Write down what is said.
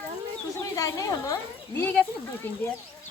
সুষমি যায় নাই হলো? নিয়ে গেছে 2-3 দিন।